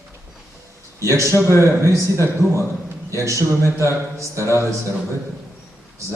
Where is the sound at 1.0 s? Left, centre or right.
Right.